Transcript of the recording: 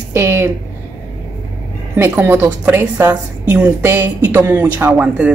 Me como 2 fresas y un té y tomo mucha agua antes de